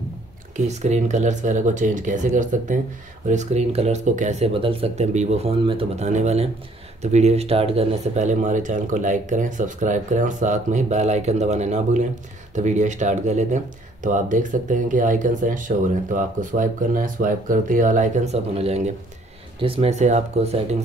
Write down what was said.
कि screen colours वगैरह को चेंज कैसे कर सकते हैं और स्क्रीन कलर्स को कैसे बदल सकते हैं वीवो फ़ोन में, तो बताने वाले हैं। तो वीडियो स्टार्ट करने से पहले हमारे चैनल को लाइक करें, सब्सक्राइब करें और साथ में ही बेल आइकन दबाना ना भूलें। तो वीडियो स्टार्ट कर लेते हैं। तो आप देख सकते हैं कि आइकन्स हैं, शो हो रहे हैं, तो आपको स्वाइप करना है। स्वाइप करते ही all icons open हो जाएंगे, जिसमें से आपको सेटिंग्स।